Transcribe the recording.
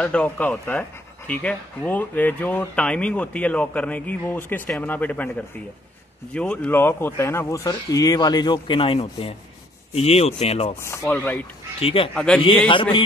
Dog का होता है, ठीक है, वो जो टाइमिंग होती है लॉक करने की वो उसके स्टेमिना पे डिपेंड करती है। जो लॉक होता है ना वो सर ये वाले जो केनाइन होते हैं ये होते हैं lock. All right, ठीक है। अगर ये हर ब्रीड।